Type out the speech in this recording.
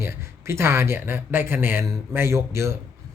พิธาเนี่ยนะได้คะแนนแม่ยกเยอะ